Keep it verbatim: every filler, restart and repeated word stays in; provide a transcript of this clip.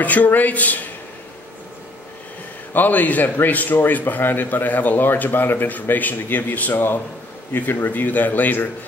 Mature rates. All of these have great stories behind it, but I have a large amount of information to give you, so you can review that later.